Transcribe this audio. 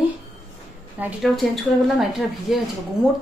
নাইটিটাও change করে ফেললাম, নাইটিটা ভিজে গেছে, গুমোট।